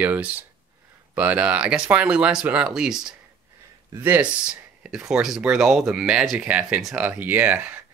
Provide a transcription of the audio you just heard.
But I guess finally, last but not least, this, of course, is where all the magic happens. Yeah.